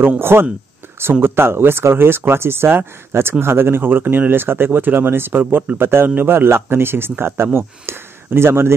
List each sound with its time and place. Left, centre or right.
0.2 s speech: right